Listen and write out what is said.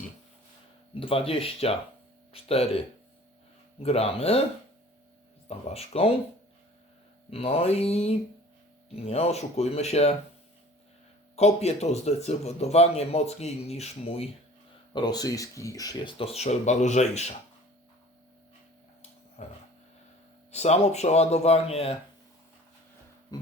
24 gramy z naważką. No i nie oszukujmy się, kopie to zdecydowanie mocniej niż mój rosyjski Iż. Jest to strzelba lżejsza. Samo przeładowanie.